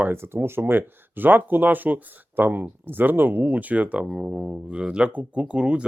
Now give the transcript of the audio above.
Тому що ми жатку нашу там зернову чи там для кукурудзяну.